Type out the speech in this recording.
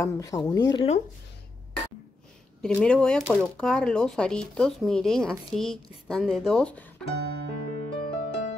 Vamos a unirlo. Primero voy a colocar los aritos, miren, así están de dos.